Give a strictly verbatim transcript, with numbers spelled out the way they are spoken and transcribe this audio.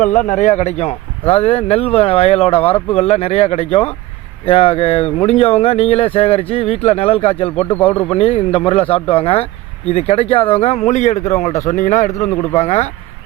நிறையா கிடைக்கும். அதாவது நெல் வ- வயலோட வரப்புகளில் நிறையா கிடைக்கும். அஹ் முடிஞ்சவங்க நீங்களே சேகரித்து வீட்டில் நிழல் காய்ச்சல் போட்டு பவுட்ரு பண்ணி இந்த முறையில் சாப்பிட்டு வாங்க. இது கிடைக்காதவங்க மூலிகை எடுக்கிறவங்கள்ட்ட சொன்னீங்கன்னா எடுத்துகிட்டு வந்து கொடுப்பாங்க.